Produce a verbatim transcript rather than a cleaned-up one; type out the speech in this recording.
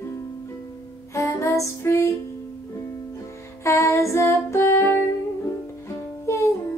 Am as free as a bird in.